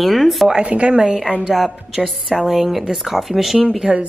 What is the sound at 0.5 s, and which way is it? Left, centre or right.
A woman's voice, right.